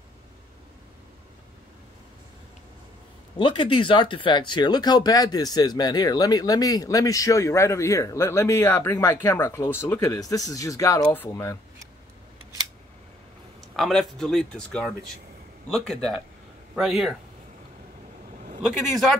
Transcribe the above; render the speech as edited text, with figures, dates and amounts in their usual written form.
Look at these artifacts here. Look how bad this is, man. Here, let me show you right over here. Let me bring my camera closer. Look at this. This is just god awful, man. I'm gonna have to delete this garbage. Look at that right here. Look at these artifacts.